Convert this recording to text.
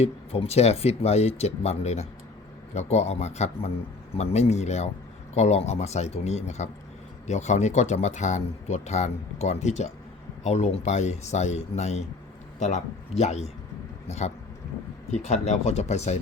ผมแช่ฟิตไว้ 7 วันเลยนะ แล้วก็เอามาคัดมันไม่มีแล้ว ก็ลองเอามาใส่ตรงนี้นะครับ เดี๋ยวคราวนี้ก็จะมาทานตรวจทานก่อนที่จะเอาลงไปใส่ในตลับใหญ่ นะครับ ที่คัดแล้วก็จะไปใส่